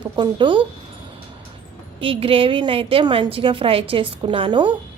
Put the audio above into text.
కలుపుకుంటూ ఈ గ్రేవీని అయితే మంచిగా ఫ్రై చేసుకున్నాను.